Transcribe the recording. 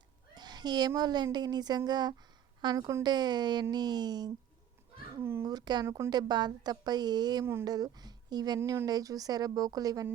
ఏమోలేండి, నిజంగా అనుకుంటే ఎన్ని ఊరికే అనుకుంటే బాధ తప్ప ఏమి ఉండదు. ఇవన్నీ ఉన్నాయి చూసారా బోకులు ఇవన్నీ.